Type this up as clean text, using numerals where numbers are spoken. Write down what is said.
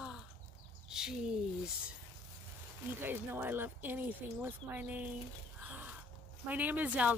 Jeez. You guys know I love anything with my name. My name is Zelda.